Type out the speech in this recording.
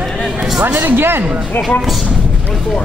Run it again. 1-4.